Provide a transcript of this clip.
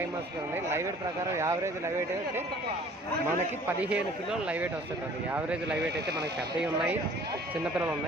Months ఉన్నాయి. Live weight ప్రకారం average live weight అయితే మనకి 15 కిలోలు లైవ్ వెయిట్ వస్తుంది. Average live weight అయితే మనకి పెద్దవి ఉన్నాయి, చిన్నపిల్లలు ఉన్నాయి.